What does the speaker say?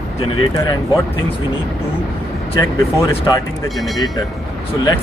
Generator and what things we need to check before starting the generator. So let's